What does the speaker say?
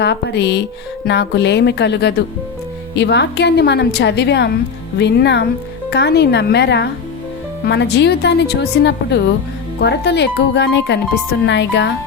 కాపరి, నాకు లేమి కలుగదు. ఈ వాక్యాన్ని మనం చదివాం, విన్నాం, కానీ నమ్మారా? మన జీవితాన్ని చూసినప్పుడు కొరతలు ఎక్కువగానే కనిపిస్తున్నాయిగా.